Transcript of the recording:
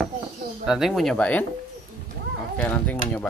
Ranting mau nyobain? Oke, Ranting mau nyobain.